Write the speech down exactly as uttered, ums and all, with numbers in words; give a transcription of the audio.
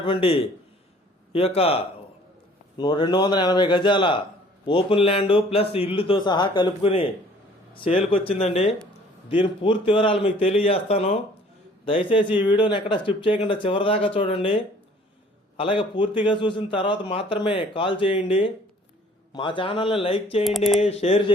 అటువంటి ఈ యొక్క రెండు వందల ఎనభై గజాల open land plus ఇల్లుతో సహా కలుపుకుని సేల్కి వచ్చిందండి. దీని పూర్తి వివరాలు మీకు తెలియజేస్తాను. దయచేసి ఈ వీడియోని ఎక్కడ స్కిప్ చేయకుండా చివరిదాకా చూడండి. అలాగే పూర్తిగా చూసిన తర్వాత మాత్రమే కాల్ చేయండి. మా ఛానల్ని లైక్ చేయండి, షేర్.